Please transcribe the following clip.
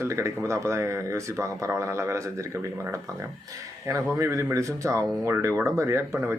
கிடைக்கும்போது அப்போ தான் யோசிப்பாங்க, பரவாயில்ல நல்லா வேலை செஞ்சிருக்கு அப்படிங்கிற மாதிரி நினைப்பாங்க. ஏன்னா ஹோமியோபதி மெடிசன்ஸ் அவங்களுடைய உடம்பை ரியாக்ட் பண்ண.